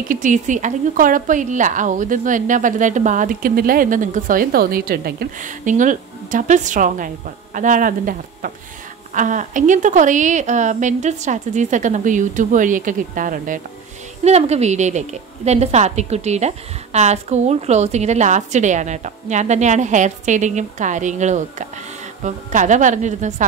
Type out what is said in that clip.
It easy, അല്ലെങ്കിൽ കുഴപ്പമില്ല, ഇതൊന്നും എന്നെ വലുതായിട്ട് ബാധിക്കുന്നില്ല എന്ന് നിങ്ങൾക്ക് സ്വയം തോന്നിയിട്ടുണ്ടെങ്കിൽ നിങ്ങൾ ഡബിൾ സ്ട്രോങ് ആയപ്പോൾ അതാണ് അതിന്റെ അർത്ഥം. ഇങ്ങനത്തെ കുറേ മെന്റൽ സ്ട്രാറ്റജീസൊക്കെ നമുക്ക് യൂട്യൂബ് വഴിയൊക്കെ കിട്ടാറുണ്ട് കേട്ടോ. ഇനി നമുക്ക് വീഡിയോയിലേക്ക്. ഇതെന്റെ സാത്തിക്കുട്ടിയുടെ സ്കൂൾ ക്ലോസിങ്ങിന്റെ ലാസ്റ്റ് ഡേ ആണ് കേട്ടോ. ഞാൻ തന്നെയാണ് ഹെയർ സ്റ്റൈലിങ്ങും കാര്യങ്ങളും ഒക്കെ. അപ്പം കഥ പറഞ്ഞിരുന്ന.